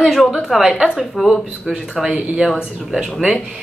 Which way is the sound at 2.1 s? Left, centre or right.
Right.